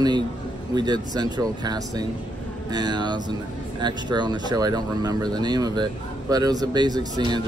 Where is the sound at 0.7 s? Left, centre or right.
Centre.